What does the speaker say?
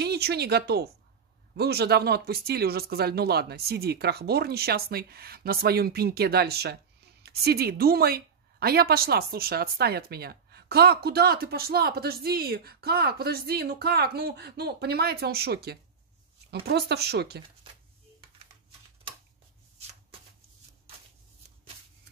Ничего не готов. Вы уже давно отпустили, уже сказали, ну ладно, сиди, крахбор несчастный, на своем пеньке дальше. Сиди, думай. А я пошла, слушай, отстань от меня. Как, куда ты пошла? Подожди, как, подожди, ну как, ну, понимаете, он в шоке. Он просто в шоке.